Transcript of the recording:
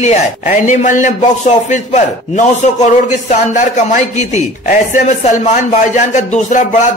लिया है। एनिमल ने बॉक्स ऑफिस पर 900 करोड़ की शानदार कमाई की थी। ऐसे में सलमान भाईजान का दूसरा बड़ा